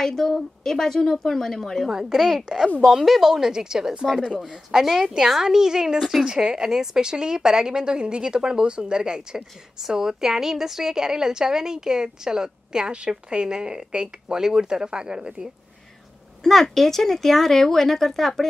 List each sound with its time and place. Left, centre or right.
0.0 s speech: centre
1.9 s a woman's voice: centre
16.4 s speech: centre